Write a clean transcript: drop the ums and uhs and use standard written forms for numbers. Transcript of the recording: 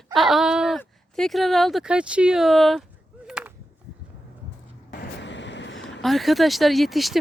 Aa, tekrar aldı kaçıyor. Arkadaşlar yetiştim.